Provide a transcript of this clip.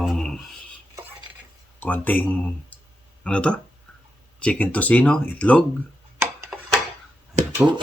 Konting, ano to? Chicken tocino, itlog. Ayan po.